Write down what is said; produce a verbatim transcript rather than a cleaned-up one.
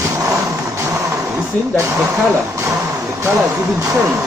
You see that the color, the color has even changed.